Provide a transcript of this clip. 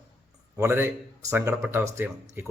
വളരെ സങ്കടപ്പെട്ട അവസ്ഥയാണ് ഈ.